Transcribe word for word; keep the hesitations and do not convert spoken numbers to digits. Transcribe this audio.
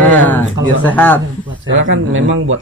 Nah, biar sehat. Soalnya kan memang buat.